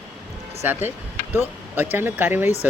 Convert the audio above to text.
સાથે. તો અચાનક કાર્યવાહી.